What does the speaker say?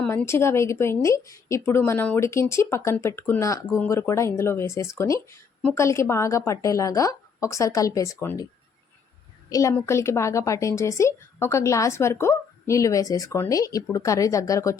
మంచిగా వేగిపోయింది. ఇప్పుడు మనం ఉడికించి పక్కన పెట్టుకున్న గోంగూర కూడా ఇందులో వేసేసుకొని ముక్కలకి బాగా పట్టేలాగా ఒకసారి కలిపేసుకోండి. ఇలా ముక్కలకి బాగా పట్టించేసి ఒక గ్లాస్ వరకు నీళ్ళు వేసేసుకోండి. ఇప్పుడు కర్రీ దగ్గరకు.